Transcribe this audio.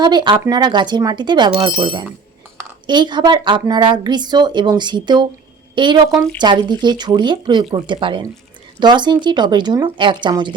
আপনারা গাছের মাটিতে ব্যবহার করবেন। এই খাবার আপনারা গ্রীষ্ম এবং শীতেও এই রকম চারিদিকে ছড়িয়ে প্রয়োগ করতে পারেন। 10 ইঞ্চি টবের জন্য 1 চামচ।